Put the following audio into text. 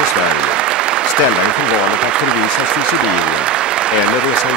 Sverige, ställda inför valet att förvisas till Sibirien eller resa.